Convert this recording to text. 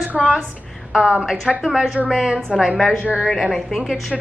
Crossed. I checked the measurements and I measured, and I think it should